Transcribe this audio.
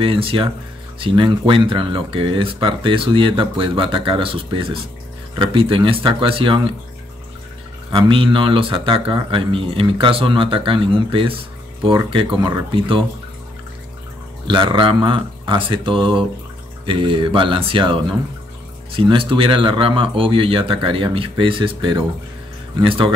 Si no encuentran lo que es parte de su dieta, pues va a atacar a sus peces. Repito, en esta ocasión a mí no los ataca, en mi caso no ataca ningún pez, porque como repito, la rama hace todo balanceado, ¿no? Si no estuviera la rama, obvio ya atacaría a mis peces, pero en esta ocasión